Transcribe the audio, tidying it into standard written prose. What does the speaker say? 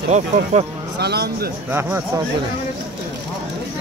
Xo'p, xo'p, xo'p. Salomni. Rahmat, sog' bo'ling.